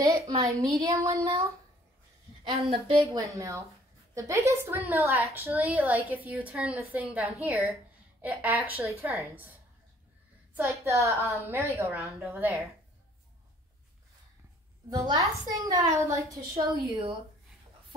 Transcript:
My medium windmill and the big windmill. The biggest windmill actually, like if you turn the thing down here, it actually turns. It's like the merry-go-round over there. The last thing that I would like to show you.